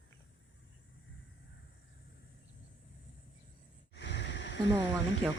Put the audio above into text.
นโมวังน้ำเขียว